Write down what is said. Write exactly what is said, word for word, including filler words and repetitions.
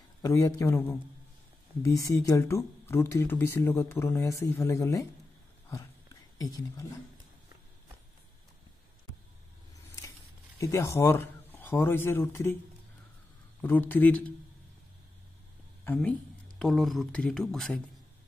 আৰু ইয়াত কিমান হ'ব? B C equal to root থ্ৰীটো B চিৰ লগত পূৰণ হৈ আছে, ইফালে গ'লে হৰণ। এইখিনি পালা। এতিয়া হৰ হৰ হৈছে root three. Root থ্ৰীৰ আমি তলৰ ৰুট থ্ৰীটো গুচাই দিম।